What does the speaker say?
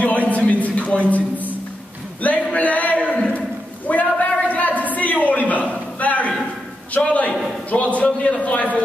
Item its acquaintance. Leave him alone! We are very glad to see you, Oliver. Very. Charlie, draw up near the fire for